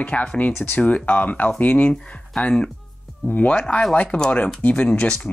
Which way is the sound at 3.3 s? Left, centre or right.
Left.